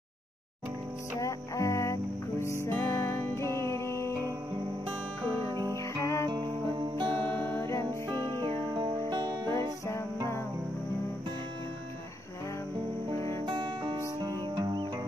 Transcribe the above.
Saat ku sendiri, kulihat foto dan video bersamamu yang telah lama ku simpan.